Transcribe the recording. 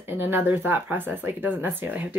In another thought process, like it doesn't necessarily have to